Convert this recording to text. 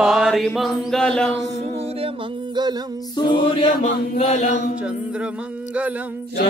Mangalam. Suryamangalam. Suryamangalam. Chandramangalam.